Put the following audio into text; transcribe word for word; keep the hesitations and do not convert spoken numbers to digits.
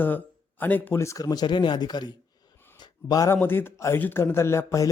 अनेक पोलीस कर्मचारी आणि अधिकारी. बारामतीत आयोजित करण्यात आलेल्या पहिल्या.